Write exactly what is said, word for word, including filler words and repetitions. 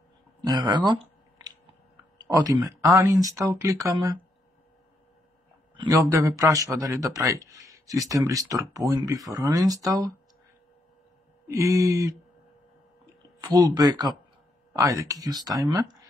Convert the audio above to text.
Еве го. Одиме uninstall, кликаме. И овде ве прашува дали да прави system restore point before uninstall и full backup. Ајде ќе ги оставиме.